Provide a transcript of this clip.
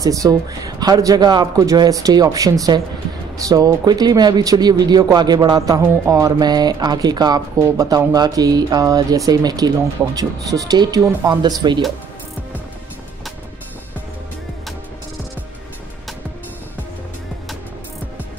सो हर जगह आपको जो है स्टे ऑप्शंस है। सो क्विकली मैं अभी चलिए वीडियो को आगे बढ़ाता हूँ और मैं आगे का आपको बताऊँगा कि जैसे ही मैं Keylong पहुँचूँ। So stay tune on this video.